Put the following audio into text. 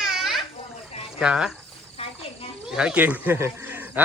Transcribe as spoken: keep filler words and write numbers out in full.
ขา ขายเก่งไง ขายเก่ง.